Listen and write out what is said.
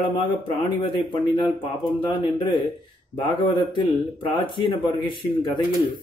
பிராணிவதை பண்ணினால் பாபம்தான் என்று பாகவதத்தில் பிராச்சீன பர்ஹிஷின் கதையில்.